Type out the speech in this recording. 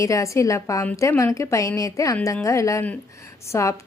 రాసి ఇలా పామితే మనకి పైన అయితే అందంగా ఇలా సాఫ్ట్.